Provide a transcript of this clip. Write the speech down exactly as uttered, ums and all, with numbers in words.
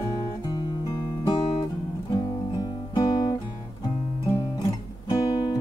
(no speech)